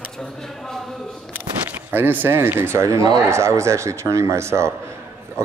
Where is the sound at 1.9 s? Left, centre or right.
Right.